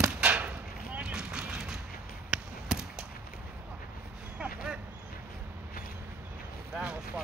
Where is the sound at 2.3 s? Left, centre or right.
Centre.